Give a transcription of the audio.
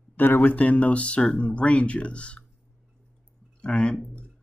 that are within those certain ranges. All right.